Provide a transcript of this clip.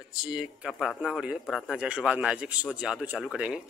बच्ची का प्रार्थना हो रही है, प्रार्थना जस्ट बाद मैजिक शो जादू चालू करेंगे।